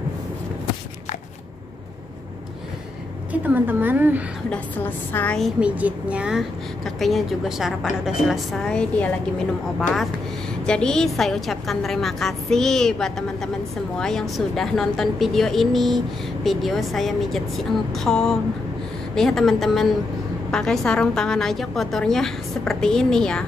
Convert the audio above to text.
Oke teman-teman, udah selesai mijitnya. Kakeknya juga sarapan udah selesai, dia lagi minum obat. Jadi saya ucapkan terima kasih buat teman-teman semua yang sudah nonton video ini. Video saya mijit si Engkong. Lihat teman-teman, pakai sarung tangan aja kotornya seperti ini ya.